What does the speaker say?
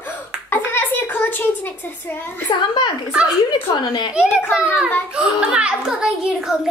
I think that's a colour changing accessory. It's a handbag. It's got a unicorn on it. Unicorn handbag. I might have got the unicorn.